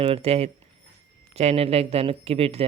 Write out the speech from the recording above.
वरती आहेत. चॅनलला एकदा नक्की भेट द्या.